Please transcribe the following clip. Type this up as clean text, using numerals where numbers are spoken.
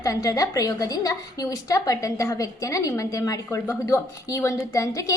ತಂತ್ರದ ಪ್ರಯೋಗದಿಂದ ನೀವು ಇಷ್ಟಪಟ್ಟಂತಹ ವ್ಯಕ್ತಿಯನ್ನು ನಿಮ್ಮಂತೆ ಮಾಡಿಕೊಳ್ಬಹುದು. ಈ ಒಂದು ತಂತ್ರಕ್ಕೆ.